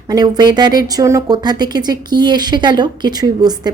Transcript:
মানে ওয়েদারের জন্য কোথা থেকে যে কি এসে গেল কিছুই বুঝতে